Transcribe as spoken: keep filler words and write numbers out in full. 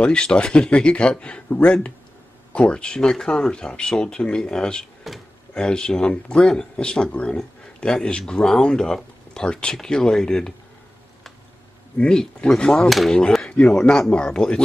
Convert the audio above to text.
Bloody stuff, and here you got red quartz. My countertop sold to me as as um, granite. That's not granite. That is ground up, particulated meat with marble. You know, not marble. It's